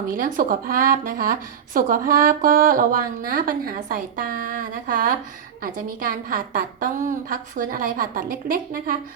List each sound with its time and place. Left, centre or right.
0.1 s a woman's voice: right